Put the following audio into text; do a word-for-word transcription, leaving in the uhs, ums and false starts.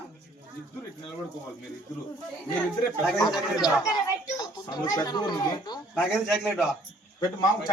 ఇద్దరు ఇటు నిలబడుకోవాలి. మీరు ఇద్దరు మీరిద్దరే పెద్ద. నువ్వు పెద్ద, నువ్వు. నాకేం చాక్లెట్? పెట్టు మామ.